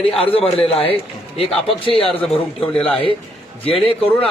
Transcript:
अर्ज भरलेला आहे, एक अपक्षही अर्ज भरून ठेवलेला आहे, जेणेकरून.